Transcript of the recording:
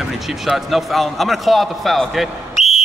Have any cheap shots? No foul. I'm gonna call out the foul, okay?